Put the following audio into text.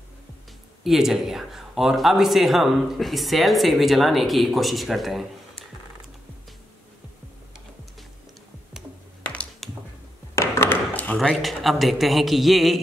ये जल गया। और अब इसे हम इस सेल से भी जलाने की कोशिश करते हैं। ऑलराइट, अब देखते हैं कि ये